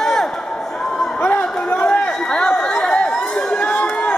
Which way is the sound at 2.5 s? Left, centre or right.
Left.